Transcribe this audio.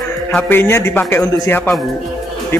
HP-nya dipakai untuk siapa, Bu?